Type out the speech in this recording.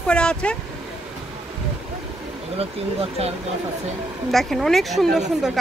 করে আছে। এগুলো 3 গজ 4 গজ আছে। দেখেন অনেক সুন্দর সুন্দর।